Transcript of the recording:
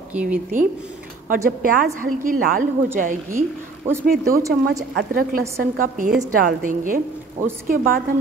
की हुई थी। और जब प्याज हल्की लाल हो जाएगी उसमें 2 चम्मच अदरक लहसुन का पेस्ट डाल देंगे। उसके बाद हम